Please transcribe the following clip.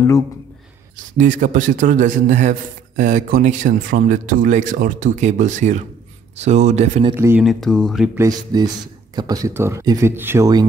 Loop. This capacitor doesn't have a connection from the two legs or two cables here. So definitely you need to replace this capacitor if it's showing.